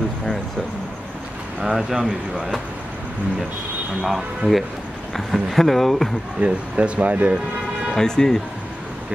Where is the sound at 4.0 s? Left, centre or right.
Centre.